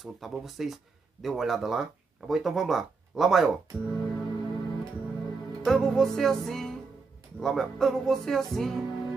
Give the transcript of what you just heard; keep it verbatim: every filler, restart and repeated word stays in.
Tá bom? Vocês dêem uma olhada lá, tá bom? Então vamos lá. Lá maior. Amo você assim. Lá maior. Amo você assim.